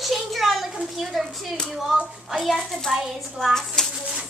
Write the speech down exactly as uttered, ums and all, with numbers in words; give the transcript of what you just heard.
Changer on the computer too. You all, all you have to buy is glasses and